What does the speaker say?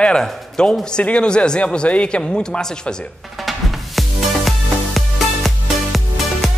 Galera, então se liga nos exemplos aí que é muito massa de fazer.